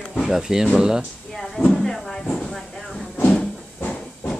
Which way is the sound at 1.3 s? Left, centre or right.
Centre.